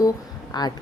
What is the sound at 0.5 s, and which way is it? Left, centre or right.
Speech, left.